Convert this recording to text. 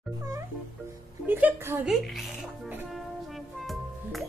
ये क्या खा गई?